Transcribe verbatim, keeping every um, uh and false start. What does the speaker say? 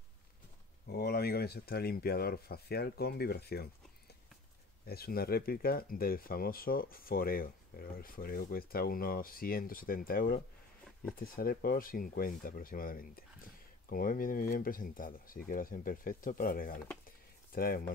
Hola amigos, este es el limpiador facial con vibración. Es una réplica del famoso Foreo, pero el Foreo cuesta unos ciento setenta euros y este sale por cincuenta aproximadamente. Como ven, viene muy bien presentado, así que lo hacen perfecto para regalo. Trae un